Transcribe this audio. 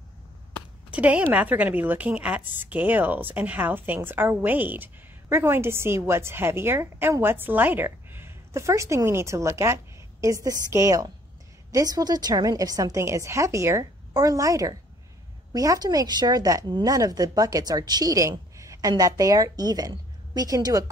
Today in math, we're going to be looking at scales and how things are weighed. We're going to see what's heavier and what's lighter. The first thing we need to look at is the scale. This will determine if something is heavier or lighter. We have to make sure that none of the buckets are cheating and that they are even. We can do a